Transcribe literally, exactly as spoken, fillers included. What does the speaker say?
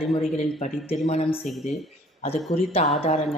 நடைமுறைகளின்படி திருமணம் செய்து, அது குறித்த ஆதாரங்களை.